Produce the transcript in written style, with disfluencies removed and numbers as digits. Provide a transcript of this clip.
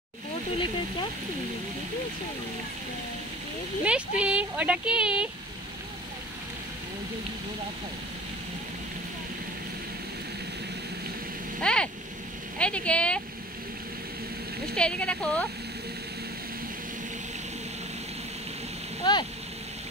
मिष्टी, ওটা কি? হ্যাঁ, এইদিকে মিষ্টি, এদিকে দেখো। ওই।